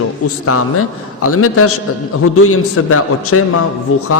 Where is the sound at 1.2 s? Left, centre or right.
Left.